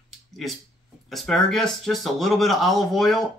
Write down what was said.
The asparagus, just a little bit of olive oil.